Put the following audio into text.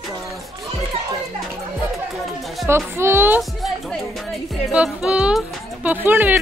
Puff Puff Puff.